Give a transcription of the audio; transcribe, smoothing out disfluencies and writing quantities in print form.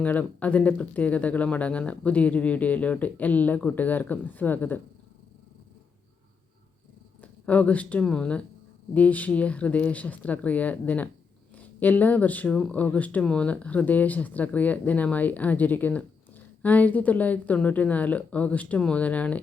അതിൻ്റെ പ്രത്യേകതകളും അടങ്ങുന്ന പുതിയൊരു വീഡിയോയിലോട്ട് എല്ലാ കൂട്ടുകാർക്കും സ്വാഗതം. ഓഗസ്റ്റ് 3 ദേശീയ ഹൃദയ ശസ്ത്രക്രിയാ ദിനം. എല്ലാ വർഷവും ഓഗസ്റ്റ് 3 ഹൃദയ ശസ്ത്രക്രിയ ദിനമായി ആചരിക്കുന്നു. 1994 ഓഗസ്റ്റ് 3-നാണ്.